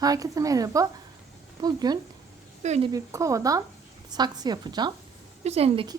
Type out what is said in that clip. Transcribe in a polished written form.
Herkese merhaba. Bugün böyle bir kovadan saksı yapacağım. Üzerindeki